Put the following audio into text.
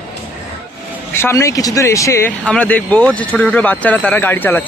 সামনে কিছু দূর এসে আমরা দেখব যে ছোট ছোট বাচ্চারা তারা গাড়ি চালাচ্ছে।